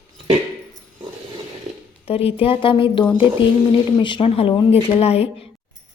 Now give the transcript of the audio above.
तर इथे आता मी 2 ते 3 मिनिट मिश्रण हलवून घेतलेलं आहे.